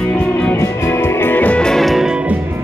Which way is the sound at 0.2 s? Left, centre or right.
Left.